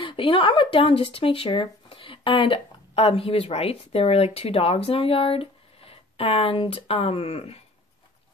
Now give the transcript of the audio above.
But you know, I went down just to make sure, and he was right. There were like two dogs in our yard, and